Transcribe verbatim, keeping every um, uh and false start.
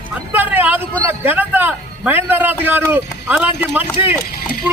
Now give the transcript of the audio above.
అందరినీ ఆదుకున్న ఘనత మహేందర్ రాజు గారు. అలాంటి మనిషి ఇప్పుడు.